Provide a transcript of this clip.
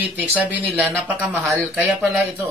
Sabi nila napakamahal, kaya pala ito.